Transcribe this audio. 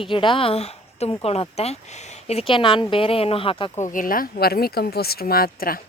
ಗಿಡ ತುಂಬ್ಕೊಳತ್ತೆ. ಇದಕ್ಕೆ ನಾನು ಬೇರೆ ಏನೂ ಹಾಕಕ್ಕೆ ಹೋಗಿಲ್ಲ, ವರ್ಮಿ ಕಂಪೋಸ್ಟ್ ಮಾತ್ರ.